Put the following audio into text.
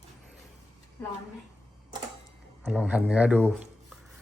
ร้อนไหม ลองหั่นเนื้อดู